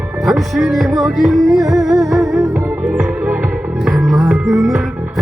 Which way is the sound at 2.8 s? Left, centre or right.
Right.